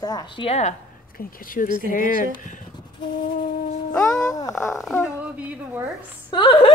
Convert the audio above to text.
Yeah. He's going to catch you with his hand. You know what would be even worse?